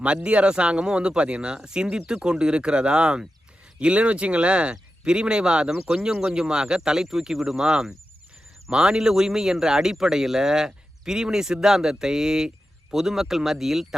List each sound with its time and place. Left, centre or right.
0.0 s speech: centre